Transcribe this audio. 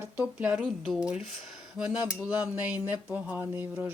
Картопля Рудольф. Вона була в неї непоганий врожай.